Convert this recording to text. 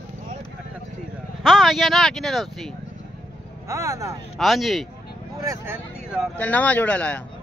38,000। हाँ या ना, किन्ने दा उसी? हाँ ना। हाँ जी। पूरे 37,000। चल, नवा जोड़ा लाया।